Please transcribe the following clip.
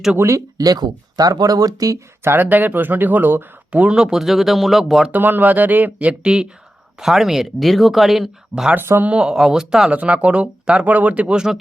বৈশিষ্ট্যগুলি লেখো। তার পরবর্তী চারের দাগের প্রশ্নটি হলো, পূর্ণ প্রতিযোগিতামূলক বর্তমান বাজারে একটি ফার্মের দীর্ঘকালীন ভারসাম্য অবস্থা আলোচনা করো। তার পরবর্তী প্রশ্ন।